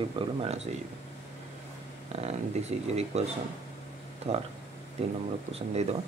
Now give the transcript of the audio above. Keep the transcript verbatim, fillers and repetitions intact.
ଗଲେ ମାଇନସ୍ ହେଇଯିବ। And this is your equation third. ତିନି ନମ୍ବର ଇକ୍ୱେସନ୍ ଦେଇଦେବା।